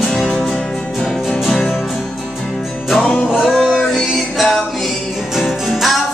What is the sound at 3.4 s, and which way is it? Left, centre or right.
Music, centre.